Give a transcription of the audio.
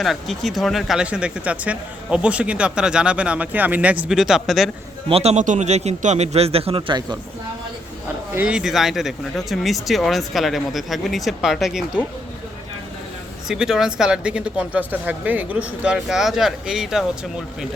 আর কি কি ধরনের কালেকশন দেখতে চাচ্ছেন অবশ্যই কিন্তু আপনারা জানাবেন আমাকে। আমি নেক্সট ভিডিওতে আপনাদের মতামত অনুযায়ী কিন্তু আমি ড্রেস দেখানোর ট্রাই করব। আর এই ডিজাইনটা দেখুন, এটা হচ্ছে মিষ্টি অরেঞ্জ কালারের মধ্যে থাকবে। নিচের পার্টটা কিন্তু সিবিট অরেঞ্জ কালার দিয়ে কিন্তু কন্ট্রাস্টটা থাকবে। এগুলো সুতার কাজ, আর এইটা হচ্ছে মূল প্রিন্ট।